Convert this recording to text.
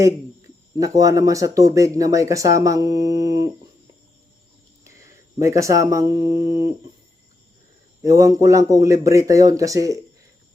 Nakuha naman sa tubig na may kasamang, ewan ko lang kung libreta yon kasi.